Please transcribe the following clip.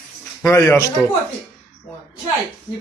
А я что? Даже кофе. Ой, чай не.